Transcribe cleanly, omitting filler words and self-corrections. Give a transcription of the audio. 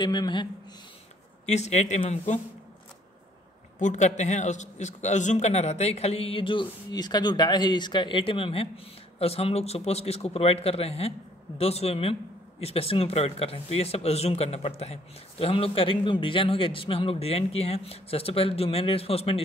mm है। इस 8 mm को पुट करते हैं और इसको अज्यूम करना रहता है खाली ये जो इसका जो डाई है इसका 8 mm है और हम लोग सपोज इसको प्रोवाइड कर रहे हैं 200 mm स्पेसिंग में प्रोवाइड कर रहे हैं, तो ये सब अज्यूम करना पड़ता है। तो हम लोग का ring beam design हो गया जिसमें हम लोग डिजाइन किए हैं। सबसे पहले जो मेन रेनफोर्समेंट।